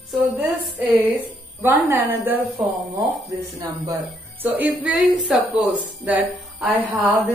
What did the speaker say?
So this is one another form of this number. So if we suppose that I have